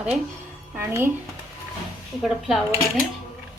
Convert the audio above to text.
आहे आणि इकडं फ्लावर आणि.